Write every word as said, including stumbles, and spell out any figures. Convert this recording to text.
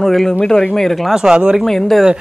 எழுநூறு மீட்டர் வரைக்குமே இருக்கலாம். ஸோ அது வரைக்குமே எந்த